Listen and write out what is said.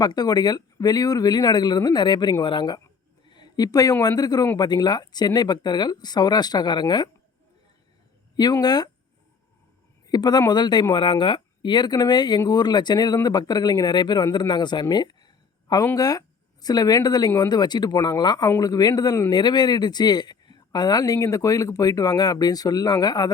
பக்த கோடிகள் வெளியூர் வெளிநாடுகளிலிருந்து நிறைய பேர் இங்கே வராங்க. இப்போ இவங்க வந்திருக்கிறவங்க பார்த்திங்களா, சென்னை பக்தர்கள், சௌராஷ்டிராக்காரங்க. இவங்க இப்போ தான் முதல் டைம் வராங்க. ஏற்கனவே எங்கள் ஊரில் சென்னையிலேருந்து பக்தர்கள் இங்கே நிறைய பேர் வந்திருந்தாங்க சாமி. அவங்க சில வேண்டுதல் இங்கே வந்து வச்சுட்டு போனாங்களாம். அவங்களுக்கு வேண்டுதல் நிறைவேறிடுச்சு, அதனால் நீங்கள் இந்த கோயிலுக்கு போயிட்டு வாங்க அப்படின்னு சொன்னாங்க.